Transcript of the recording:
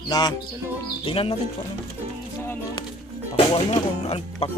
Na. Tingnan natin kung ano. Pakuha mo na kung ano.